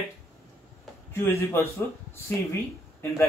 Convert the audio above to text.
Q is equals to CV in bracket.